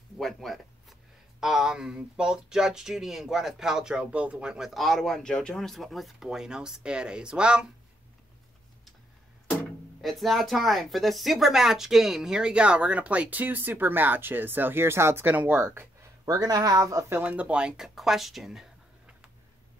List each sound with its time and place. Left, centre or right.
0.2 s speech: centre
10.0 s speech: centre; by 15.3 s right
15.3 s speech: right
16.3 s speech: right
17.2 s speech: right; by 18.7 s centre